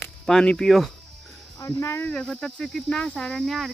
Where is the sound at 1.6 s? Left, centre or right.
Left.